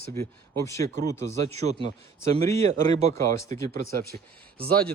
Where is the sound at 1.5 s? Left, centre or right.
Right.